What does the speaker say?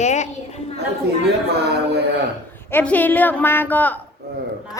FC เลือกมาไงอ่ะ FC เลือกมาก็ เออ